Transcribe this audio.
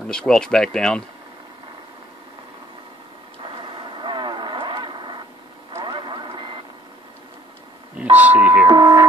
Turn the squelch back down. Let's see here.